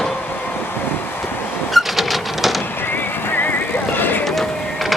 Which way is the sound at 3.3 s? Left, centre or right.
Left.